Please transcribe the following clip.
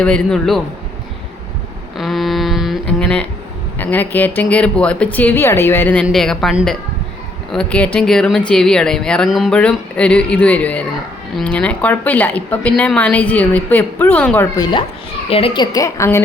വരുന്നുള്ളൂ. അങ്ങനെ അങ്ങനെ കയറ്റം കയറി പോവാം. ഇപ്പം ചെവി അടയുമായിരുന്നു എന്റെയൊക്കെ പണ്ട്. കയറ്റം കയറുമ്പം ചെവി അടയും, ഇറങ്ങുമ്പോഴും ഒരു ഇത് വരുമായിരുന്നു. ഇങ്ങനെ കുഴപ്പമില്ല, ഇപ്പം പിന്നെ മാനേജ് ചെയ്യുന്നു. ഇപ്പം എപ്പോഴും ഒന്നും കുഴപ്പമില്ല, ഇടയ്ക്കൊക്കെ അങ്ങനെ.